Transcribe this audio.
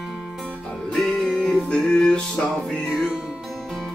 I leave this song for you.